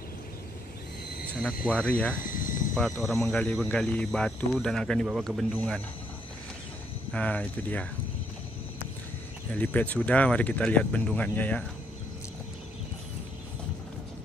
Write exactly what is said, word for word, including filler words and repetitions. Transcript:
Sana kuari ya, tempat orang menggali-menggali batu dan akan dibawa ke bendungan. Nah, itu dia. Helipad sudah, mari kita lihat bendungannya ya.